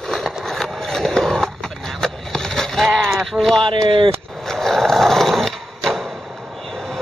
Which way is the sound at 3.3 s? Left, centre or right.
Centre.